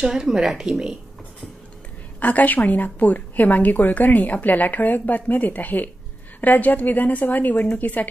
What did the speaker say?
शहर मराठी में. आकाशवाणी नागपूर, हेमांगी कुलकर्णी आपल्याला ठळक बातम्या देत आहे. राज्यात विधानसभा निवडणुकीसाठी.